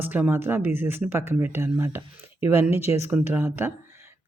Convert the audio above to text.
లాస్ట్లో మాత్రం ఆ పీసెస్ని పక్కన పెట్టాను అనమాట. ఇవన్నీ చేసుకున్న తర్వాత.